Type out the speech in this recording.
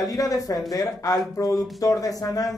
Salir a defender al productor de San.